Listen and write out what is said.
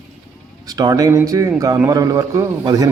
Starting నుంచి ఇంకా అన్నవరం వెళ్ళే వరకు 15.